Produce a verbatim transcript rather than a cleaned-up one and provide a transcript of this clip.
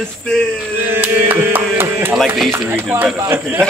I like the Eastern region better. Okay.